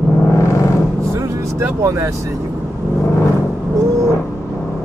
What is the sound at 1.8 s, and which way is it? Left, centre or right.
Speech, right.